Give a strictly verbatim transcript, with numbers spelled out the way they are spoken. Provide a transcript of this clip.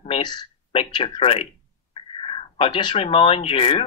miss lecture three. I'll just remind you.